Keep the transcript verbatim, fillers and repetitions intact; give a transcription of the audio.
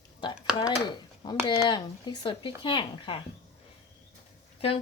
ตะไคร้หอมแดงพริกสดพริกแห้งค่ะ เครื่อง